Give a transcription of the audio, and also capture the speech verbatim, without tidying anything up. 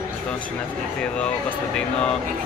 Με τον συναθλητή εδώ, Κωνσταντίνο.